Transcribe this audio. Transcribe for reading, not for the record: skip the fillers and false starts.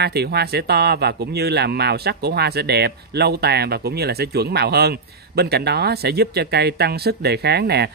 Thì hoa sẽ to và cũng như là màu sắc của hoa sẽ đẹp, lâu tàn và cũng như là sẽ chuẩn màu hơn. Bên cạnh đó sẽ giúp cho cây tăng sức đề kháng nè.